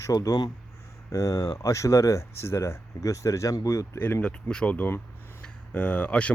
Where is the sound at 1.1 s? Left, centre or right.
Left.